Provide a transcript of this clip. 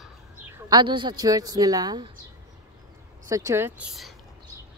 Ah, doon sa church nila. Sa church.